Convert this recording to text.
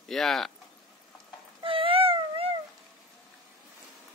Ya.